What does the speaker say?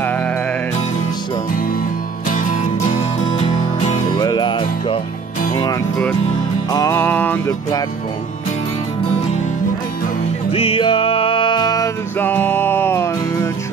Rising sun. Well, I've got one foot on the platform, the other's on the